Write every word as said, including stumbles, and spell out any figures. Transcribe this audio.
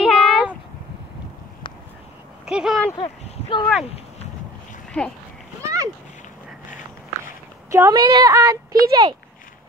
Has. Okay, come on, Claire. Let's go run. Okay. Come on. Do you want me to, um, P J?